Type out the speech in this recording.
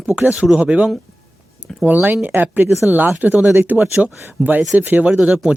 প্রক্রিয়া শুরু হবে। এবং অনলাইন অ্যাপ্লিকেশন লাস্টে তোমাদের দেখতে পাচ্ছ 22শে ফেব্রুয়ারি 2025।